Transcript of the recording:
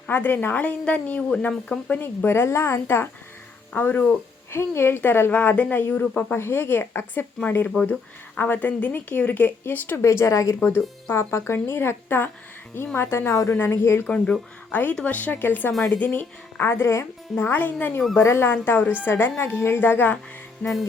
ಆದರೆ ನಾಳೆಯಿಂದ ನೀವು ನಮ್ಮ ಕಂಪನಿಗೆ ಬರಲ್ಲ ಅಂತ ಅವರು ಹೆಂಗೆ ಹೇಳ್ತಾರಲ್ವ, ಅದನ್ನು ಇವರು ಪಾಪ ಹೇಗೆ ಅಕ್ಸೆಪ್ಟ್ ಮಾಡಿರ್ಬೋದು? ಆವತ್ತಿನ ದಿನಕ್ಕೆ ಇವ್ರಿಗೆ ಎಷ್ಟು ಬೇಜಾರಾಗಿರ್ಬೋದು. ಪಾಪ ಕಣ್ಣೀರು ಹಾಕ್ತಾ ಈ ಮಾತನ್ನು ಅವರು ನನಗೆ ಹೇಳ್ಕೊಂಡ್ರು. 5 ವರ್ಷ ಕೆಲಸ ಮಾಡಿದ್ದೀನಿ, ಆದರೆ ನಾಳೆಯಿಂದ ನೀವು ಬರಲ್ಲ ಅಂತ ಅವರು ಸಡನ್ನಾಗಿ ಹೇಳಿದಾಗ ನನಗೆ.